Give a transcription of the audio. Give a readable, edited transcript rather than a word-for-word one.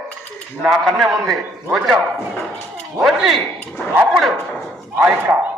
నా కన్నే ముందే వచ్చావు. వచ్చి అప్పుడు ఆ యొక్క.